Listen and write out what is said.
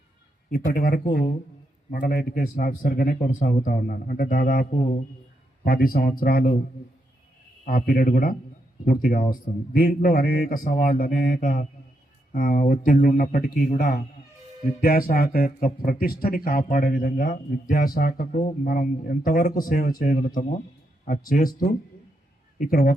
ఇప్పటి వరకు మండల ఎడ్యుకేషన్ ఆఫీసర్గానే కొనసాగుతూ ఉన్నాను. అంటే దాదాపు 10 సంవత్సరాలు ఆ పీరియడ్ కూడా పూర్తిగా వస్తుంది. దీంట్లో అనేక సవాళ్ళు, అనేక ఒత్తిళ్లు ఉన్నప్పటికీ కూడా విద్యాశాఖ యొక్క ప్రతిష్టని కాపాడే విధంగా విద్యాశాఖకు మనం ఎంతవరకు సేవ చేయగలుగుతామో అది చేస్తూ ఇక్కడ.